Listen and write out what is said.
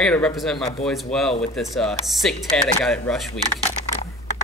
I gotta represent my boys well with this sick tat I got at Rush Week.